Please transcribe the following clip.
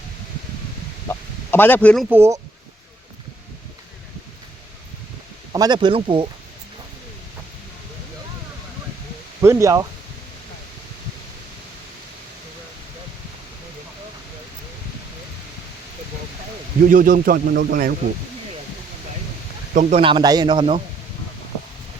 เอามาจากผืนหลวงปู่ เอามาจากผืนหลวงปู่ ผืนเดียว อยู่ตรงช่วงตรงไหนหลวงปู่ ตรงหน้าบันไดเนาะครับเนาะ